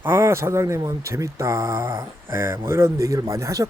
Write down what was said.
아, 사장님은 재밌다. 예, 뭐 이런 얘기를 많이 하셨.